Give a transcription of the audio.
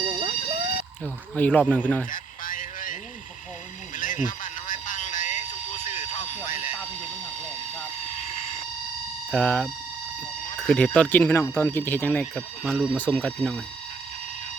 เอาอีกรอบหนึ่งพี่น้อง ถ้าคือเห็ดตอนกินพี่น้องตอนกินจะเห็ดยังไงกับมาลุ้นมาชมกันพี่น้องเอ้ย